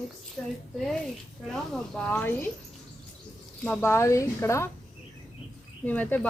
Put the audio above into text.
Next అయితే ఇక్కడ మా బావి ఇక్కడ మేమైతే.